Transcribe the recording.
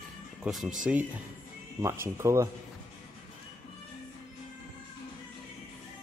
Custom seat, matching colour.